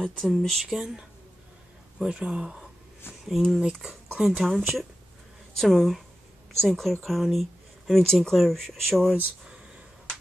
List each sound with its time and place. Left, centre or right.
0.0 s speech: centre
2.0 s speech: right
3.1 s speech: centre